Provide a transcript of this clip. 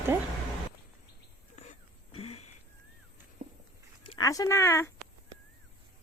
আসে না।